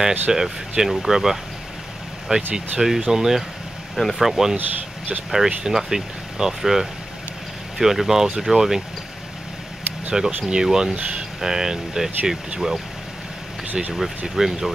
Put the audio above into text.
A set of General Grabber 82s on there, and the front ones just perished to nothing after a few hundred miles of driving. So I got some new ones, and they're tubed as well, because these are riveted rims.